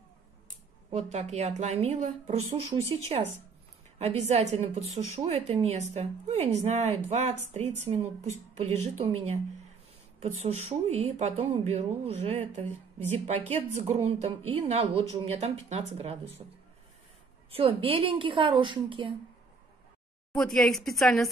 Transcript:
Вот так я отломила. Просушу сейчас. Обязательно подсушу это место. Ну, я не знаю, 20-30 минут. Пусть полежит у меня. Подсушу и потом уберу уже это в зип-пакет с грунтом и на лоджию. У меня там 15 градусов. Все, беленькие, хорошенькие. Вот я их специально